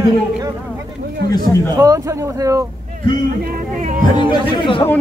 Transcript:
하겠습니다. 천천히 오세요. 그 할인가지는.